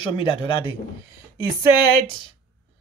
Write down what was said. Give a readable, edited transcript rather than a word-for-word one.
Media the other day. He said.